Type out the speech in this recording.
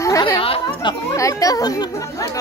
हटो।